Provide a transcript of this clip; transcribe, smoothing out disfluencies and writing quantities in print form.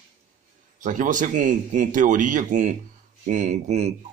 Isso aqui você com teoria, com